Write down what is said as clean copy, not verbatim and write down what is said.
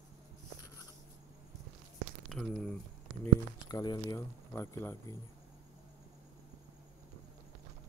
Dan ini sekalian yang laki-lakinya.